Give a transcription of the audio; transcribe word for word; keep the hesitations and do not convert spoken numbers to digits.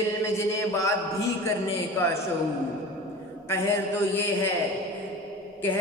में जिन्हें बात भी करने का शऊर। कहर तो ये है।